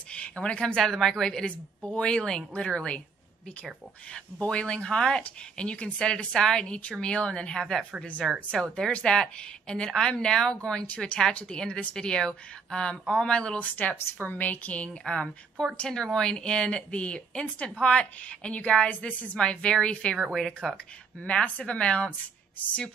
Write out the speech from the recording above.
And when it comes out of the microwave, it is boiling, literally. Be careful. Boiling hot, and you can set it aside and eat your meal and then have that for dessert. So there's that. And then I'm now going to attach at the end of this video all my little steps for making pork tenderloin in the Instant Pot. And you guys, this is my very favorite way to cook. Massive amounts, super